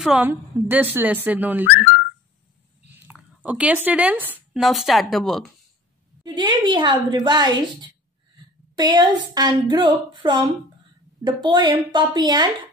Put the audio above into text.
From this lesson only. Okay students, now start the work. Today we have revised pairs and group from the poem Puppy and